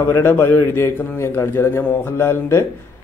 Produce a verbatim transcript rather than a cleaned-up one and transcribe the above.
അവരുടെ ബയോ എഴുതിയേക്കുന്നത് ഞാൻ കാണിച്ചു തരാം. ഞാൻ മോഹൻലാലിന്റെ.